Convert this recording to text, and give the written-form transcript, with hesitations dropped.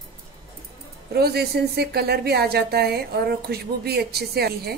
रोज़ essence से colour भी आ जाता है और खुशबू भी अच्छे से आती है।